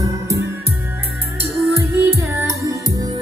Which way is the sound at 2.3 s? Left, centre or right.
Centre.